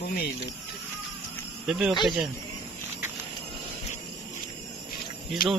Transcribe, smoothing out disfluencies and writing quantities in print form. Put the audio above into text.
Bumilot. Bebe, wag ka dyan. Dito.